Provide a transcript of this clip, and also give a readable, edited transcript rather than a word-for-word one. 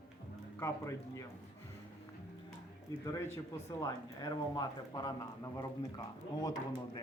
Капра Дієм. І, до речі, посилання Ерва Мате Парана на виробника. От воно де.